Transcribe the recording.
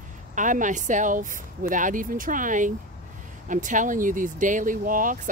I myself, without even trying, I'm telling you, these daily walks.